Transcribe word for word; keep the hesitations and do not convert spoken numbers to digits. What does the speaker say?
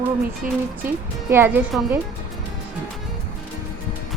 গুঁড়ো মিশিয়ে নিচ্ছি পেঁয়াজের সঙ্গে।